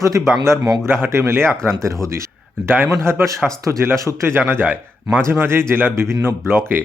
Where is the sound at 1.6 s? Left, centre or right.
Right.